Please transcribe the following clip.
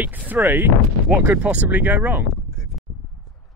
Take three, what could possibly go wrong?